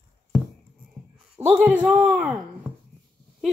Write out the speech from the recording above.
Look at his arm.